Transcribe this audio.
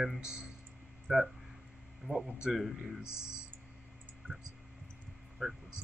And what we'll do is grab some oak wood.